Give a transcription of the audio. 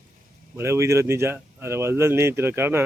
ಮಳೆ ಹುಯ್ದಿರೋದು ನಿಜ, ಆದರೆ ಹೊಲದಲ್ಲಿ ನೀರು ನಿಂತಿರೋ ಕಾರಣ.